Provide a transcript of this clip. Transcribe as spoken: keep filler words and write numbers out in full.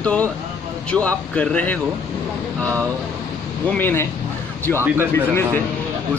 तो जो आप कर रहे हो आ, वो मेन है, जो आपका बिजनेस है।